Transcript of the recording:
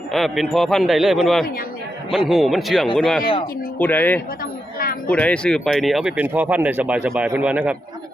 เป็นพอพันธุ์ได้เลยเพิ่นว่า มันหูมันเชื่องเพิ่นว่า ผู้ใด บ่ต้องลาม ผู้ใดซื้อไปนี่เอาไปเป็นพ่อพันธุ์ได้สบายๆเพิ่นว่านะครับ